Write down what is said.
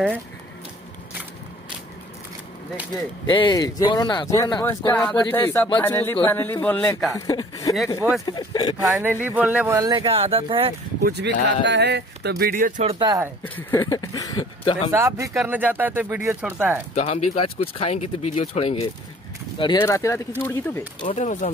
देखिए ए corona corona corona positive सब finally बोलने का, एक बॉस फाइनली बोलने का आदत है, कुछ भी खाता है तो वीडियो छोड़ता है, तो हम पेशाब भी करने जाता है तो वीडियो छोड़ता है। तो हम भी आज कुछ खाएंगे तो वीडियो छोड़ेंगे। बढ़िया रात रात किसी उड़ गई तो बे।